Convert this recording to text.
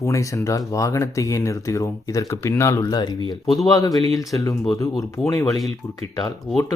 பூனை சென்றால் வாகனத்தை ஏன் நிறுத்துகிறோம்? இதற்கு பின்னால் உள்ள அறிவியல். பொதுவாக வெளியில் செல்லும் போது ஒரு பூனை வழியில் குறுக்கிட்டால் ஓட்டுநர்.